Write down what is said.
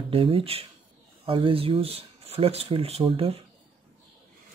Damage. Always use flux filled solder.